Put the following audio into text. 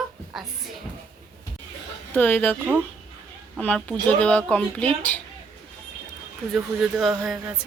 আসছি। তো এই দেখো আমার পুজো দেওয়া কমপ্লিট, পুজো দেওয়া হয়ে গেছে।